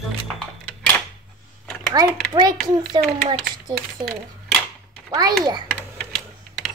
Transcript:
Why breaking so much this thing? Why?